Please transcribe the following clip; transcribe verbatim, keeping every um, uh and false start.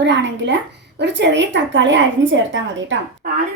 ആണെങ്കിൽ ഒരു ചെറിയ തക്കാളി അരിഞ്ഞ് ചേർത്താൽ മതി കേട്ടോ. അപ്പോൾ ആദ്യം.